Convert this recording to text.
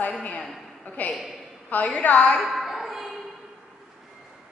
Hand. Okay, call your dog.